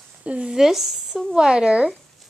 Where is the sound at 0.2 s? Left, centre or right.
Right.